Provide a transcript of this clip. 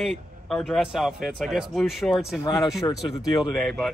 Our dress outfits. I guess blue shorts and Rhino shirts are the deal today, but.